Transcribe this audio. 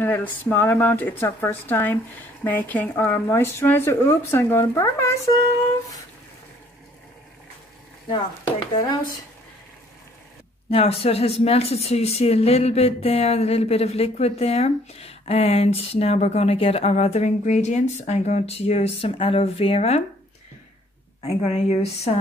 A little small amount. It's our first time making our moisturizer. Oops, I'm going to burn myself. Now, take that out. Now, so it has melted, so you see a little bit there, a little bit of liquid there. And now we're going to get our other ingredients. I'm going to use some aloe vera. I'm going to use some